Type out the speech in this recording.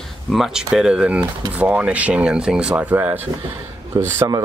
Much better than varnishing and things like that, because some of